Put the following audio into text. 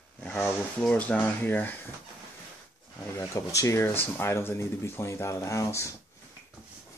And hardwood floors down here. We got a couple chairs, some items that need to be cleaned out of the house.